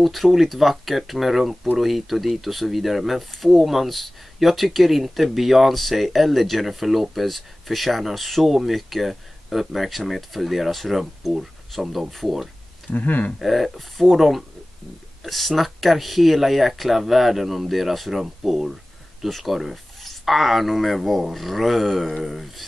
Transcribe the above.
Otroligt vackert med rumpor och hit och dit och så vidare. Men får man... Jag tycker inte Beyoncé eller Jennifer Lopez förtjänar så mycket uppmärksamhet för deras rumpor som de får. Får de snackar hela jäkla världen om deras rumpor, då ska du fan om jag vara röv.